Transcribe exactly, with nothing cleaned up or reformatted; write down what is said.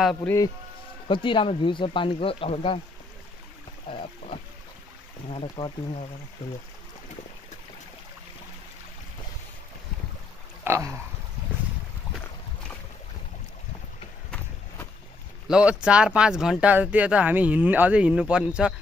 पुरै कति राम्रो भ्यू छ पानीको हल्का। यहाँ कटिङ। ल चार पाँच घन्टा जति त हामी हिँड्ने, अझै हिँड्नु पर्ने छ।